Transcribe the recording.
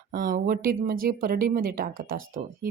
वटीत म्हणजे परडीमध्ये टाकत असतो. ही.